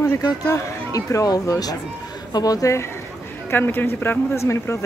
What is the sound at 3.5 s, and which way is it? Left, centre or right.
A man's voice, left.